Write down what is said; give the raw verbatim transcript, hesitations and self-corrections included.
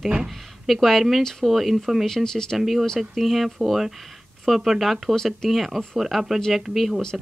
हैं। Requirements for information system भी हो सकती हैं, for for product हो सकती हैं और for a project भी हो सकती।